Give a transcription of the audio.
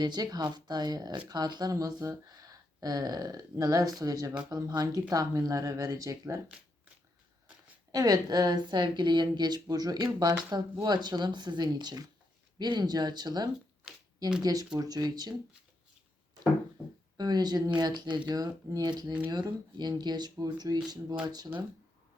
Gelecek haftayı kartlarımızı neler söyleyecek bakalım, hangi tahminleri verecekler. Evet sevgili Yengeç Burcu, ilk başta bu açılım sizin için. Birinci açılım Yengeç Burcu için. Öylece niyetleniyorum. Yengeç Burcu için bu açılım.